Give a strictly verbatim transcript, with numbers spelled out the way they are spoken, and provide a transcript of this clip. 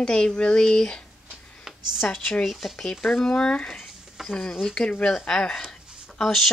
They really saturate the paper more, and you could really, uh, I'll show.